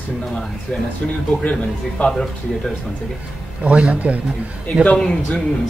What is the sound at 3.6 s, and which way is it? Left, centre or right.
Speech, right.